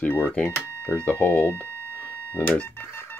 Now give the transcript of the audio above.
Working. There's the hold. And then there's.